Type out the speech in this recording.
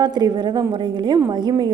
நவராத்திரி விரத முறைகளையும் மகிமைகளையும்.